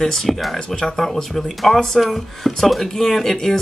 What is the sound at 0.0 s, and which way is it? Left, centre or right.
Speech, centre.